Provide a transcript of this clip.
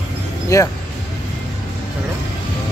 Yeah.